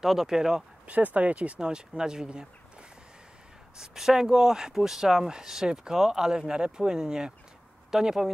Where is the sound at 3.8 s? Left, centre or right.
Centre.